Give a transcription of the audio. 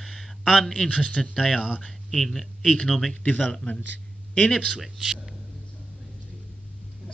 uninterested they are in economic development in Ipswich.